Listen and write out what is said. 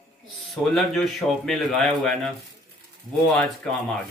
Solar जो shop में लगाया हुआ है ना, वो आज काम आ गया।